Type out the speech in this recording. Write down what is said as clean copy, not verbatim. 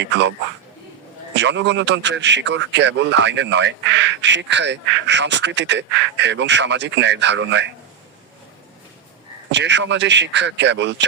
বিপ্লব। জনগণতন্ত্রের শিকড় কেবল আইনে নয়, শিক্ষায়, সংস্কৃতিতে এবং সামাজিক ন্যায়ের ধারণায়। যে সমাজে শিক্ষা কেবল।